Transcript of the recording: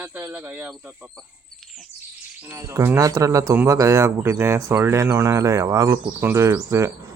ಎಲ್ಲ ಗಾಯ ಆಗ್ಬಿಟ್ಟ ಪಾಪ. ಕಣ್ಣತ್ರ ಎಲ್ಲ ತುಂಬ ಗಾಯ ಆಗ್ಬಿಟ್ಟಿದೆ. ಸೊಳ್ಳೆ ನೊಣ ಎಲ್ಲ ಯಾವಾಗಲೂ ಕೂತ್ಕೊಂಡೇ ಇರುತ್ತೆ.